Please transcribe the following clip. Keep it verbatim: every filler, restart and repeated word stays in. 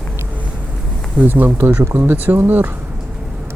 Візьмемо той же кондиціонер.